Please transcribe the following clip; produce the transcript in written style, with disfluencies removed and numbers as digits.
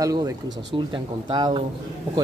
Algo de Cruz Azul te han contado, un poco.